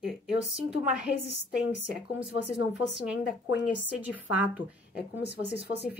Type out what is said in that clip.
Eu sinto uma resistência, é como se vocês não fossem ainda conhecer de fato, é como se vocês fossem